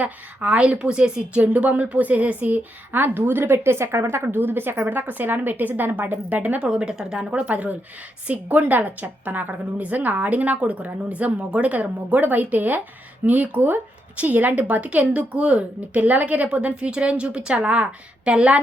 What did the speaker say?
Oil పూసేసి, Zandu బొమ్మలు పూసేసేసి, దూదులు పెట్టేసి, ఎక్కడ పడితే అక్కడ దూదులు పెట్టేసి, ఎక్కడ పడితే అక్కడ శిలాన్ని పెట్టేసి దాన్ని బెడ్ మీద పడుకోబెట్టేస్తారు. దాన్ని కూడా 10 రోజులు. సిగ్గుండాల చెత్త నా అక్కడ. నువ్వు నిజంగా ఆడిన నా కొడుకురా, నువ్వు నిజం మొగోడు కదరా. మొగోడు అయితే నీకు ఇలాంటి బతుకు ఎందుకు? నీ పిల్లలకి రేపు పొద్దున్న ఫ్యూచర్ ఏం చూపించాలా? పెళ్ళాన్ని.